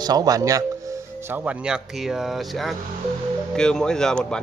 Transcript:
6 bản nhạc. 6 bản nhạc thì sẽ kêu mỗi giờ một bản.